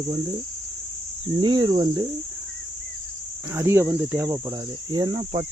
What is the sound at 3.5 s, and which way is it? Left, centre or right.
Speech, centre.